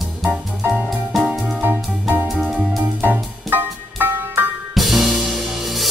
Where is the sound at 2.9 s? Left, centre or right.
Right.